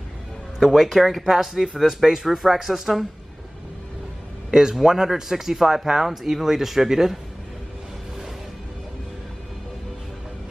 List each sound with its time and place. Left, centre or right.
0.6 s speech: centre
4.5 s a man's voice: centre